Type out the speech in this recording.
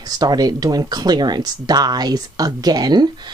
Started doing clearance dyes again.